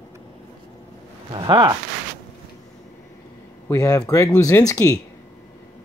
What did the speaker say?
Aha! We have Greg Luzinski.